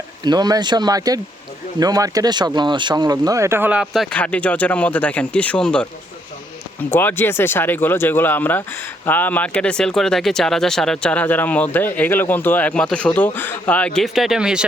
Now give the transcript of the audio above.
নূর mansion market, new মার্কেটের সংলগ্ন। এটা হলো আপনার খাঁটি জর্জেটের মধ্যে দেখেন কি সুন্দর গর্জিয়াস এই শাড়িগুলো, যেগুলো আমরা মার্কেটে সেল করে থাকি 4000 4500-এর মধ্যে। এগুলো কিন্তু একমাত্র শুধু গিফট আইটেম হিসেবে।